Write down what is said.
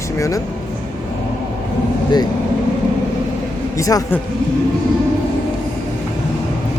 보시면은 네, 이상.